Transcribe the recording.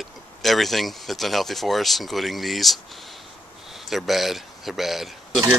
Everything that's unhealthy for us, including these. They're bad. They're bad.